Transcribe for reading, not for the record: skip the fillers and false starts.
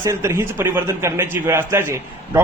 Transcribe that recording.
असेल तर हीच परिवर्तन करण्याची वेळ असल्याचे डॉ.